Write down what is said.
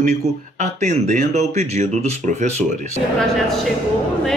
Único, atendendo ao pedido dos professores. O projeto chegou, né?